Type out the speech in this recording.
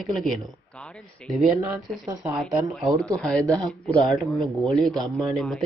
කියලා කියනවා. දෙවියන් වහන්සේ සහ සාතන් අවුරුදු 6000ක් පුරාට මෙම ගෝලීය ගම්මානය මත.